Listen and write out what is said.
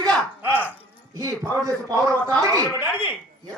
ఈ పరదేశ పౌరవటానికి.